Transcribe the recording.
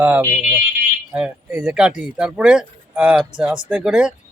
বাহ, বাহ। হ্যাঁ, এই যে কাঠি, তারপরে আচ্ছা আস্তে করে।